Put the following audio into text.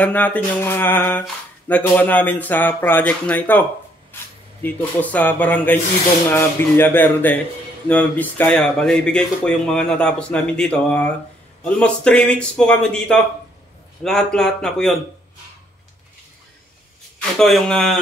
Natin yung mga nagawa namin sa project na ito. Dito po sa Barangay Ibong, Villaverde, Nueva Vizcaya. Bale, ibigay ko po yung mga natapos namin dito. Almost 3 weeks po kami dito. Lahat-lahat na po yon. Ito yung